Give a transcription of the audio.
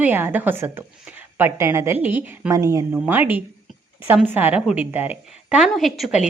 ಮದುವೆಯಾದ ಹೊಸತು. ಪಟ್ಟಣದಲ್ಲಿ ಮನೆಯನ್ನು ಮಾಡಿ ಸಂಸಾರ ಹೂಡಿದ್ದಾರೆ. ತಾನು ಹೆಚ್ಚು.